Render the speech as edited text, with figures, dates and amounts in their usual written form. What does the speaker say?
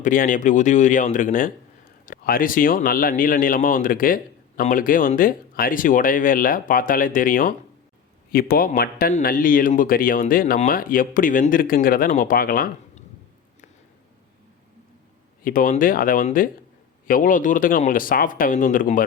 பிரியாணி எப்படி உதிரி உதிரியாக வந்திருக்குன்னு. அரிசியும் நல்லா நீள நீளமாக வந்திருக்கு. நம்மளுக்கு வந்து அரிசி உடையவே இல்லை, பார்த்தாலே தெரியும். இப்போது மட்டன் நல்லி எலும்பு கறியை வந்து நம்ம எப்படி வெந்திருக்குங்கிறத நம்ம பார்க்கலாம். இப்போ வந்து அதை வந்து எவ்வளோ தூரத்துக்கு நம்மளுக்கு சாஃப்டாக வெந்து வந்திருக்கும் பாருங்க.